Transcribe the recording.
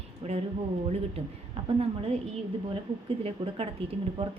ഇവിടെ ഒരു ഹോള് കിട്ടും. അപ്പം നമ്മൾ ഈ ഇതുപോലെ ഹുക്ക് ഇതിലെ കൂടെ കടത്തിയിട്ട് ഇങ്ങോട്ട് പുറത്ത്.